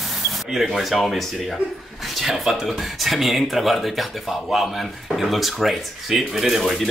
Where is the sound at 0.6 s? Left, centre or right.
Centre.